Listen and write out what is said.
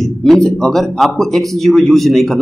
Means अगर आपको x0 use नहीं करना।